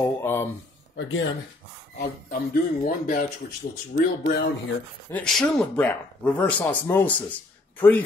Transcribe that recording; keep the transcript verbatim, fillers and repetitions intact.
Um, again, I'm doing one batch which looks real brown here, and it shouldn't look brown. Reverse osmosis. Pretty.